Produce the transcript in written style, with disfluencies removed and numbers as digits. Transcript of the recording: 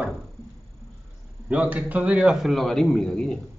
No, es que esto es derivación logarítmica, Guille.